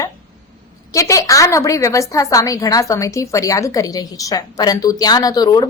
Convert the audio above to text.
કે તે આ નબળી વ્યવસ્થા સામે ઘણા સમયથી ફરિયાદ કરી રહી છે, પરંતુ ત્યાં ન તો રોડ.